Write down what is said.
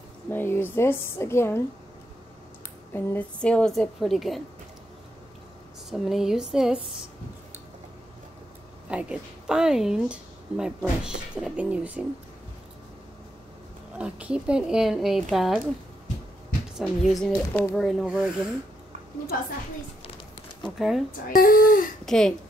I'm going to use this again, and it seals it pretty good. So I'm going to use this. I could find my brush that I've been using. I'll keep it in a bag because I'm using it over and over again. Can you pause that, please? Okay. Sorry. Okay.